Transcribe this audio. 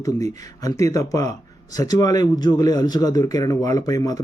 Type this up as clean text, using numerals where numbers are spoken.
అంతే తప్ప సచివాలయ ఉద్యోగులే అలుసుగా దొరికారని వాళ్ళపై మాత్రం.